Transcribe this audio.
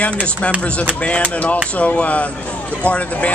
Youngest members of the band and also the part of the band.